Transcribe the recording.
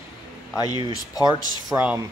I use parts from